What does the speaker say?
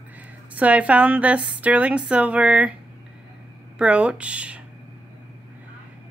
So I found this sterling silver brooch.